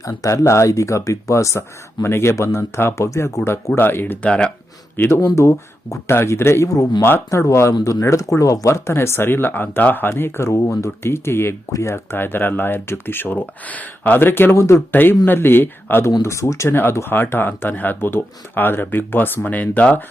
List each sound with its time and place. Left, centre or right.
0.0 s speech: left; by 4.5 s centre
4.9 s speech: left
7.7 s speech: left
8.0 s speech: left
12.1 s speech: left
16.2 s speech: left